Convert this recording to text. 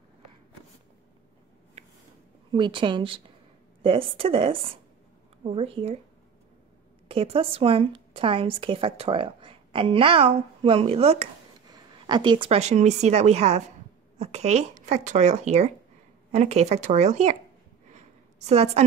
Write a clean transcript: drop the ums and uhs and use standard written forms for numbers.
We change this to this over here, k plus 1 times k factorial. And now when we look at the expression, we see that we have a k factorial here and a k factorial here. So that's